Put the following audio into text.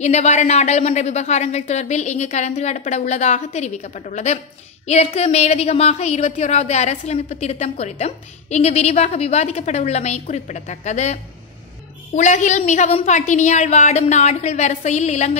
இந்த வார நாடாளுமன்ற விவகாரங்கள் தொடர்பில் இங்கு கலந்துரையாடப்பட உள்ளதாக தெரிவிக்கப்பட்டுள்ளது. இதற்கு மேலதிகமாக 21வது அரசியலமைப்பு திருத்தம் குறித்தும் இங்கு விரிவாக விவாதிக்கப்பட உள்ளமை குறிப்பிடத்தக்கது. உலகில் மிகவும் பட்டினியால் வாடும் நாடுகள் வரிசையில் இலங்கை.